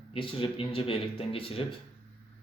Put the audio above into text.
Geçirip ince bir elekten geçirip.